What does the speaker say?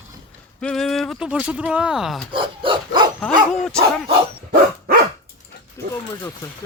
왜 또 벌써 들어와? 아이고 참. 뜨거운 물 줬어.